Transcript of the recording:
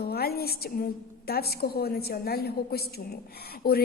Актуальність молдавського національного костюму. У